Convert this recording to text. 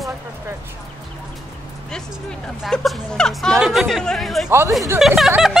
This is doing nothing. Back to middle. All this is doing is.